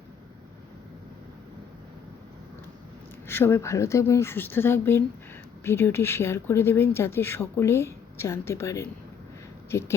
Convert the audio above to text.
সবাই ভালো থাকবেন, সুস্থ থাকবেন। ভিডিওটি শেয়ার করে দেবেন যাতে সকলে জানতে পারেন যে।